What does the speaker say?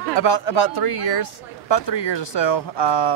About 3 years. About 3 years or so.